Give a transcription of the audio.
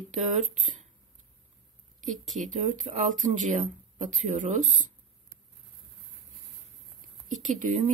4 2 4 ve 6.ya batıyoruz. 2 düğüm.